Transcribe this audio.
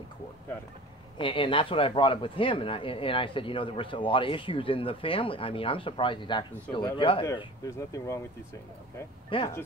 Court. Got it. And that's what I brought up with him, and I said, you know, there was a lot of issues in the family. I mean, I'm surprised he's actually still a judge. Right there, there's nothing wrong with you saying that, okay? Yeah.